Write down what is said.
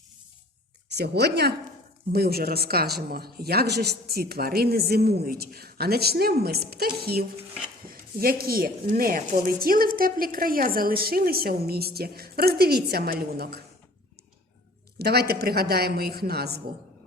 Сьогодні ми вже розкажемо, як же ж ці тварини зимують. А почнемо ми з птахів, які не полетіли в теплі края, залишилися у місті. Роздивіться малюнок. Давайте пригадаємо їх назву.